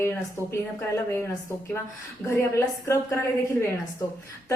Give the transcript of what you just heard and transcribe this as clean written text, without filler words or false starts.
वेळ नसतो, क्लीनअप करायला वेळ नसतो किंवा घरी आपल्याला स्क्रब करायला देखील वेळ नसतो. तर